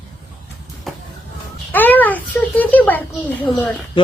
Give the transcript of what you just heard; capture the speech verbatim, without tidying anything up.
আরে মা, ছুটি দিবার কোন সময়?